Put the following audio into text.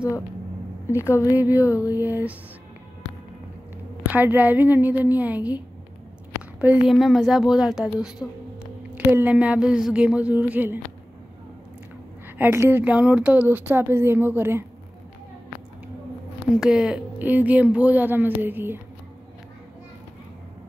तो रिकवरी भी हो गई है। हाई ड्राइविंग करनी तो नहीं आएगी, पर इस गेम में मज़ा बहुत आता है दोस्तों खेलने में। आप इस गेम को ज़रूर खेलें, at least download तो दोस्तों आप इस गेम को करें, क्योंकि इस गेम बहुत ज़्यादा मज़े की है।